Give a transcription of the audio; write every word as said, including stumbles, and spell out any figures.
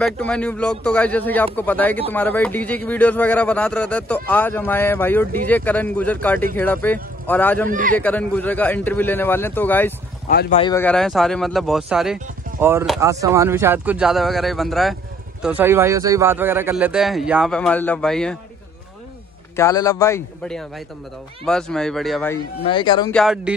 Back to my new blog. तो guys जैसे कि आपको पता है कि तुम्हारा भाई डीजे की वीडियोस वगैरह बनाता रहता है, तो आज हम आए हैं भाई और डीजे करण गुजर काटी खेड़ा पे, और आज हम डीजे करण गुजर का इंटरव्यू लेने वाले हैं। तो गाइस आज भाई वगैरह हैं सारे, मतलब बहुत सारे, और आज सामान भी शायद कुछ ज़्यादा वगैरह ही बन रहा है। तो सही भाइयों से ही बात वगैरह कर लेते हैं। यहाँ पे हमारे लव भाई हैं। क्या हाल है लव भाई? बढ़िया भाई, तुम बताओ। बस मैं ही बढ़िया भाई। मैं ये कह रहा हूँ कि आज।